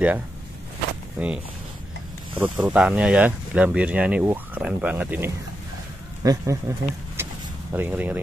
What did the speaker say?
Ya. Nih kerut-kerutannya ya, gelambirnya ini, keren banget ini. Ngeri ngeri ngeri.